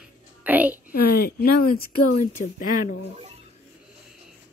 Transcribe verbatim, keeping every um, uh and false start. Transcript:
Alright. Alright, now let's go into battle.